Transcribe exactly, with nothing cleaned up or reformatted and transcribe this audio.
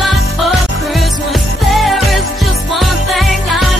Lot for Christmas. There is just one thing I